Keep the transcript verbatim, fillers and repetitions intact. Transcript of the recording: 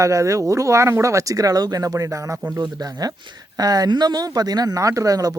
ஆகாது, ஒரு வாரம் கூட வச்சுக்கிற அளவுக்கு என்ன பண்ணிட்டாங்கன்னா கொண்டு வந்துட்டாங்க. இன்னமும் பார்த்திங்கன்னா நாட்டு ரகங்களை.